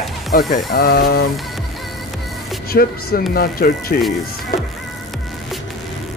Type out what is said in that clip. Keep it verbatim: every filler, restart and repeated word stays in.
Okay, um, chips and nacho cheese.